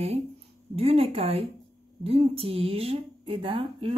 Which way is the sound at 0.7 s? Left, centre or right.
Right.